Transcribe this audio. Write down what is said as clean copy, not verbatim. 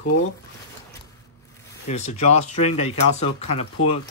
Cool. There's a drawstring that you can also kind of pull